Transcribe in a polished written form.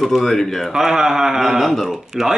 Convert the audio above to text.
整えるみたいな。はいはいはいはい。なんだろう。ラ